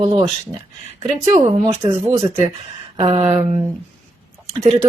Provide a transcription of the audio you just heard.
Оголошення. Крім цього, ви можете звузити територію.